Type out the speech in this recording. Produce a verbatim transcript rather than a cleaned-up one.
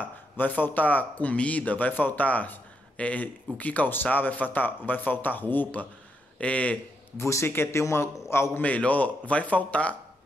Vai faltar comida, vai faltar é, o que calçar, vai faltar, vai faltar roupa. É, você quer ter uma, algo melhor, vai faltar.